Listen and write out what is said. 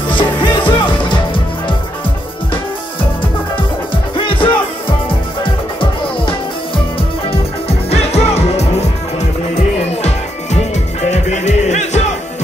Hands up! Hands up! Hands up! There it is. There it is. Hands up!